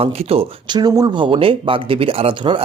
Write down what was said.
আঙ্কিত তৃণমূল ভবনে বাগদেবীর আরাধনার।